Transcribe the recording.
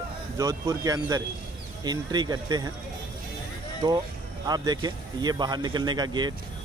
जोधपुर के अंदर एंट्री करते हैं तो आप देखें ये बाहर निकलने का गेट।